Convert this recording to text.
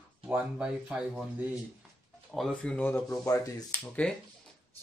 1 by 5 only. All of you know the properties, okay?